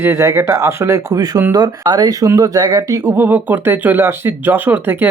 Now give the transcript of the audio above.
যে জায়গাটা আসলে খুবই সুন্দর। আর এই সুন্দর জায়গাটি উপভোগ করতে চলে আসছি যশোর থেকে।